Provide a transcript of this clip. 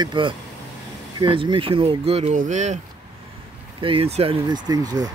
Transmission all good, all there. Okay, inside of this thing's a